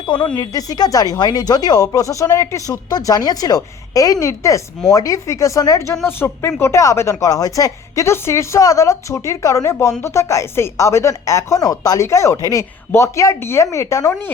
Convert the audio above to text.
কোনো নির্দেশিকা জারি হয়নি। যদিও প্রশাসনের একটি সূত্র জানিয়েছিল এই নির্দেশ মডিফিকেশনের জন্য সুপ্রিম কোর্টে আবেদন করা হয়েছে, কিন্তু শীর্ষ আদালত ছুটির কারণে বন্ধ থাকায় সেই আবেদন এখনও তালিকায় ওঠেনি। বকেয়া ডিএ মেটানো নিয়ে।